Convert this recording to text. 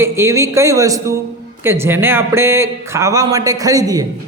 એવી કઈ વસ્તુ કે જેને આપણે ખાવા માટે ખરીદીએ?